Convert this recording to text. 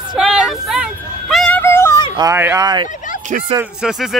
Friends. Hey everyone! All right, all right. Kiss so since